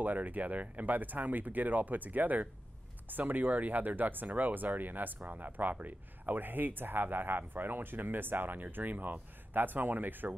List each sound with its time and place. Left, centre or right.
0.0 s speech: right